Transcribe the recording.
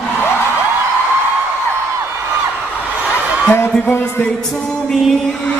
Happy birthday to me.